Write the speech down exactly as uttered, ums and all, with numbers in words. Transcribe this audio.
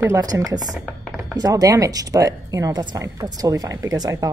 They left him 'cause he's all damaged, but you know, that's fine. That's totally fine because I thought